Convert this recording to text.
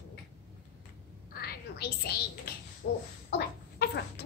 Unlacing. Oh, okay, I forgot.